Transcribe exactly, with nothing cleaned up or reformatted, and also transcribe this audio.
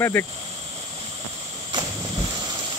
देख।